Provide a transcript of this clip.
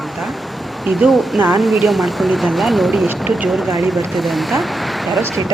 ಅಂತ. ಇದು ನಾನು ವಿಡಿಯೋ ಮಾಡ್ಕೊಂಡಿದ್ದಲ್ಲ, ನೋಡಿ ಎಷ್ಟು ಜೋರು ಗಾಳಿ ಬರ್ತಿದೆ ಅಂತ. ಯಾರೋ ಸ್ಟೇಟಸ್.